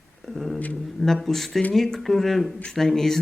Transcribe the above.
Na pustyni, który przynajmniej